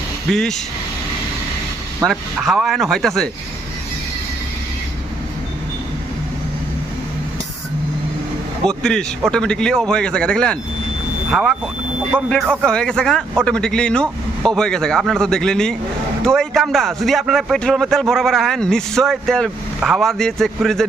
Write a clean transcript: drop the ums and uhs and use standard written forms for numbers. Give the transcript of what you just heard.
20, মানে হাওয়া হেন হইতাছে। 32, অটোমেটিকলি অফ হয়ে গেছে গা, দেখলেন হাওয়া কমপ্লিট ওকে হয়ে গেছে গা, অটোমেটিকলি ইনু অফ হয়ে গেছে গা। আপনারা তো দেখলেনই। তো এই কামটা যদি আপনারা পেট্রোল পাম্পে তেল ভরাবার আহেন, নিশ্চয় তেল হাওয়া দিয়ে চেক করে যে।